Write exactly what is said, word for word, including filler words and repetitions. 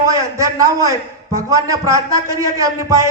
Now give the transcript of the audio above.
હોય, અંધેર ના હોય. ભગવાનને પ્રાર્થના કરીએ કે એમની પાસે.